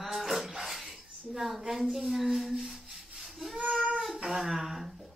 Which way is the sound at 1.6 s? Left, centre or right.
Centre.